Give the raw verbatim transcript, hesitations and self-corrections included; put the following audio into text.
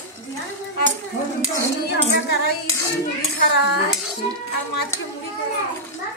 और ये हमरा कराई मुड़ी खा रहा है और माछ के मुड़ी खा रहा है।